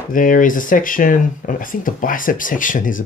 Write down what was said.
There is a section, I think the bicep section is a